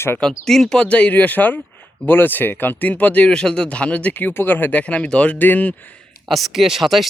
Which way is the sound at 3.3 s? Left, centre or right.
Centre.